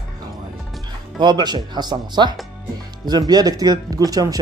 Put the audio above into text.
رابع شيء حصلنا صح؟ زين بيدك تقدر تقول كم شيء؟